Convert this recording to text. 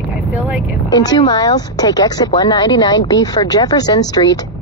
I feel like if In 2 miles, take exit 199B for Jefferson Street.